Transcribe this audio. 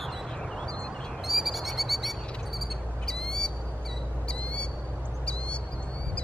(no speech)